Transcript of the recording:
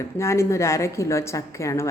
ഞാനിന്നൊരു 1/2 kilo ചക്കയാണ്.